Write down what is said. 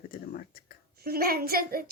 Edelim artık. Bence de.